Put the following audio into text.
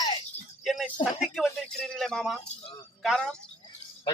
என்னை சந்திக்க வந்திருக்கிறீர்களே மாமா, காரணம்?